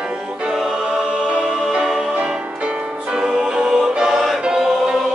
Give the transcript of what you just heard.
恒。主爱我。